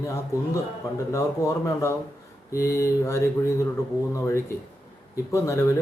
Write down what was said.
ആ കുന്ന് പണ്ട് എല്ലാവർക്കും ഓർമ്മയുണ്ടാകും, ഈ ആര്യക്കുഴിയിലോട്ട് പോകുന്ന വഴിക്ക് ഇപ്പം നിലവിൽ.